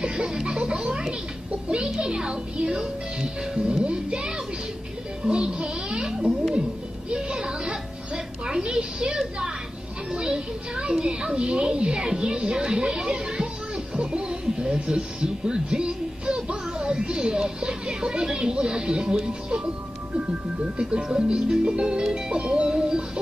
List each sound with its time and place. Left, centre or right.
0.0 s speech: right
20.2 s speech: right